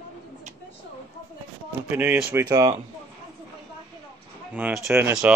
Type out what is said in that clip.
Happy New Year, sweetheart. Let's turn this off.